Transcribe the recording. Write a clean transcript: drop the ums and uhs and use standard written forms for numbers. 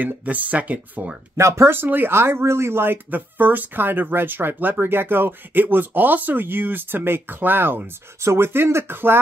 The second form. Now, personally, I really like the first kind of red striped leopard gecko. It was also used to make clowns. So within the clown